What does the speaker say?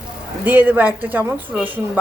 দিয়ে দেবো একটা চামচ রসুন।